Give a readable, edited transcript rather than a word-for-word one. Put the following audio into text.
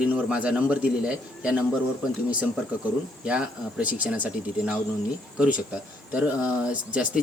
स्क्रीनवर माझा नंबर दिलेला आहे, या नंबरवर पण तुम्ही संपर्क करून या प्रशिक्षणासाठी तिथे नाव नोंदणी करू शकता. तर जास्तीत